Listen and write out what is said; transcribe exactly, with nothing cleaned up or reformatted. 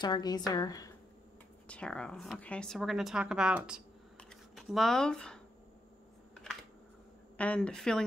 Stargazer Tarot. Okay, so we're going to talk about love and feeling.